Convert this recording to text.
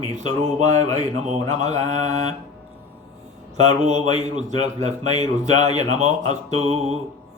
ஸ்வரூபாய வை நமோ நமக. சர்வோ வை ருத்ரஸ்மை ருத்ராய நமோ அஸ்து.